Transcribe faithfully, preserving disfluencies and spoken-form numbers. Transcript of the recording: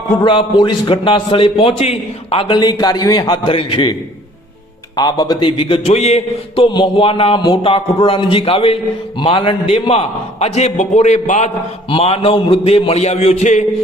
ખુટવડા police ઘટના સ્થળે પહોંચી આગળની કાર્યવાહી હાથ ધરેલ છે. આ બાબતે વિગત જોઈએ તો મહુવાના મોટા ખુટવડા નજીક આવેલ માલણ ડેમમાં આજે બપોરે બાદ માનવ મૃતદેહ મળી આવ્યો છે.